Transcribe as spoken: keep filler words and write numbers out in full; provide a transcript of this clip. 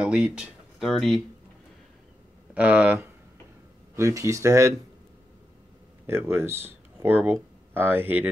Elite thirty uh, Blutista head. It was horrible. I hated